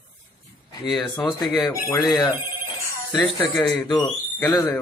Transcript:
ಈ ಸಂಸ್ಥೆಗೆ ಒಳ್ಳೆಯ ಶ್ರೇಷ್ಠ ಇದು ಕೆಲಸ.